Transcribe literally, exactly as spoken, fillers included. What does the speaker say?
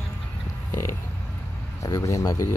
Hey, everybody in my video.